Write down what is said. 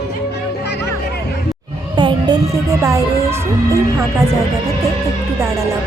প্যান্ডেল থেকে বাইরে এসে এই ফাঁকা জায়গাটাতে একটু দাঁড়ালাম।